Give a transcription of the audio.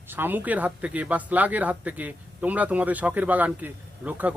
শামুকের হাত থেকে বা স্লাগের হাত থেকে তোমরা তোমাদের শখের বাগানকে রক্ষা।